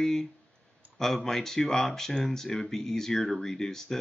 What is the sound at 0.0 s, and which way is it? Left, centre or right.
Speech, centre.